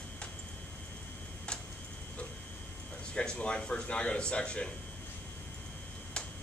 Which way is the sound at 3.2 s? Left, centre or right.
Centre.